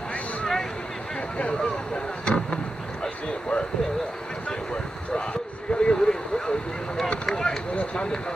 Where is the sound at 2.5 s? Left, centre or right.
Left.